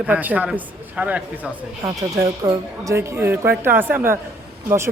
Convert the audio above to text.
পাচ্ছি এক পিস। সাড়ে এক পিস আছে। আচ্ছা, যাই হোক, যে কয়েকটা আছে আমরা দর্শক।